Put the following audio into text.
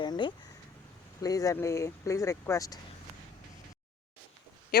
చేయండి ప్లీజ్ అండి, please request.